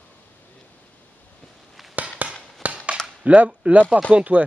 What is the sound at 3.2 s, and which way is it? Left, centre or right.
Speech, right.